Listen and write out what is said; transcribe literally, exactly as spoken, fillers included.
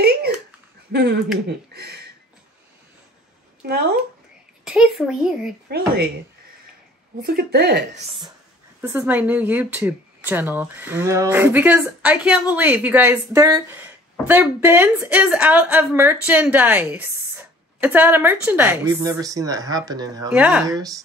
No? It tastes weird. Really? Well, look at this. This is my new YouTube channel. No. Because I can't believe, you guys, their, their bins is out of merchandise. It's out of merchandise. Uh, we've never seen that happen in how yeah. many years?